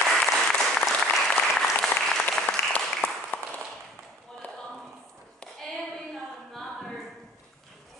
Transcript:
For the donkeys. And we have another.